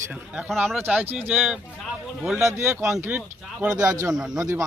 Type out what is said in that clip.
এখন আমরা চাইছি যে বোল্ডার দিয়ে কংক্রিট করে দেওয়ার জন্য নদী।